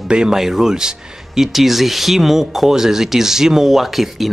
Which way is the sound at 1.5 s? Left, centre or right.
Centre.